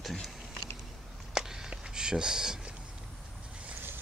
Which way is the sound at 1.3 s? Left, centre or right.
Centre.